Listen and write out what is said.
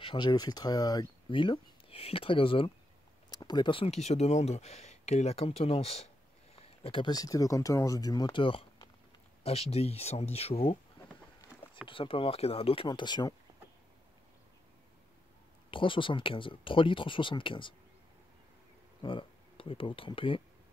Changer le filtre à huile, filtre à gazole. Pour les personnes qui se demandent quelle est la contenance, la capacité de contenance du moteur HDI 110 chevaux, c'est tout simplement marqué dans la documentation. 3,75, 3 litres 75. Voilà, vous ne pouvez pas vous tromper.